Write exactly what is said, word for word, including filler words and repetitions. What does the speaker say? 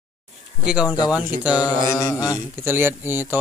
Oke kawan-kawan, kita ah, kita lihat ini.